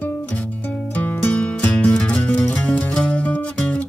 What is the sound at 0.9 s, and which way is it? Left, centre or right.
Music, centre.